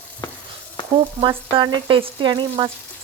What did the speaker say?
खूप मस्त आणि टेस्टी आणि मस्त.